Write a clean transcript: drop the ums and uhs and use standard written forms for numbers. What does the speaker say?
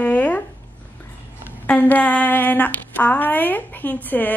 And then I painted.